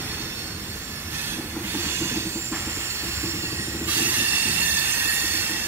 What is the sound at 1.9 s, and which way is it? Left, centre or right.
Train, right.